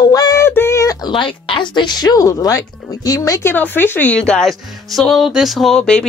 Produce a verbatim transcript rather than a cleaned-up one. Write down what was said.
Wedding, like as they should. Like, you make it official, you guys. So this whole baby.